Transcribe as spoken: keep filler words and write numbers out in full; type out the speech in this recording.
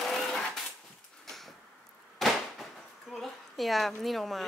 Cool, hè? Ja, niet normaal.